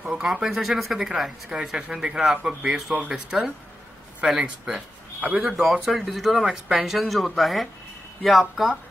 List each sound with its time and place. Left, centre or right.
0.0 s speech: centre